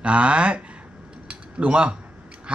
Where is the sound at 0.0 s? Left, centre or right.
Right.